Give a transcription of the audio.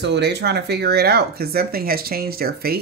So they're trying to figure it out because something has changed their fate.